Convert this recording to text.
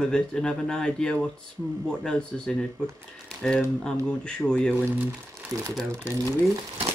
Of it and have an idea what else is in it, but I'm going to show you and take it out anyway.